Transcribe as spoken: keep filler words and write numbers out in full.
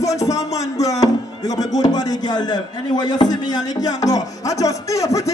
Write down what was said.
Punch for man, bro. You got a good body girl them. Anyway, you see me and the gang go. I just be a pretty.